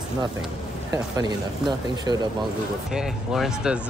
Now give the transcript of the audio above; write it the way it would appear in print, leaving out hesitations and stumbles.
Nothing. Funny enough, nothing showed up on Google. Okay, Lawrence does.